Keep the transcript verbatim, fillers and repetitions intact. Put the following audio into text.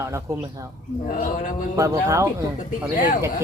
เราคุมให้เขา เออเราเบิ่ง คอยบ่เขาเออคอยไม่ได้จะ